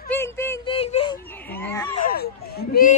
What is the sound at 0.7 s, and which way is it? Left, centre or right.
Whimper, centre.